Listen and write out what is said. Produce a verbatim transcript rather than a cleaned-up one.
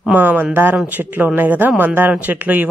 మా మందారం చెట్లు ఉన్నాయి కదా, మందారం చెట్లు.